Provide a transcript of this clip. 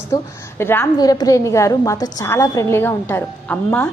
రామ్ వీరపనేని గారు మాతో చాలా ఫ్రెండ్లీగా ఉంటారు. అమ్మ.